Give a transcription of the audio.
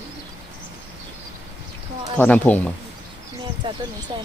ท่อน้ำพุ่งบ่ แม่นจ้ะตัวนี้ใส่